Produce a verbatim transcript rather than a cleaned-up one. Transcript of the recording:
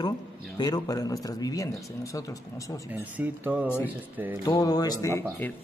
Pero para nuestras viviendas, de nosotros como socios. En sí todo sí. es este... El, todo todo este, el,